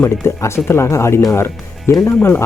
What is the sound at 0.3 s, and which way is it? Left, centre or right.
Speech, left.